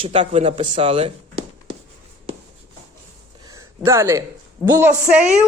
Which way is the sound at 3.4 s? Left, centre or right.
Centre.